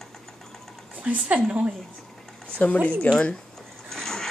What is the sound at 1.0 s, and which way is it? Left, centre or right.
Speech, right.